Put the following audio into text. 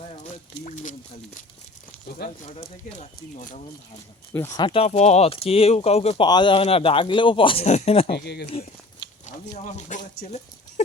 আমরা তিনজন খালি সকাল 6টা থেকে রাত্রি 9টা পর্যন্ত হাঁটলাম। ওই হাঁটা পথ, কেউ কাউকে পাওয়া যাবে না, ডাকলেও পাওয়া যাবে না। আমি, আমার বউ আর ছেলে।